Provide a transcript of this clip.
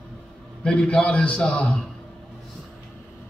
Maybe God has